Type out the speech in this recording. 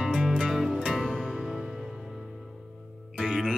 Need a